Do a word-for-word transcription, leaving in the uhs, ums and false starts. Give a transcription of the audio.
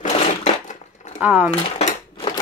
Um,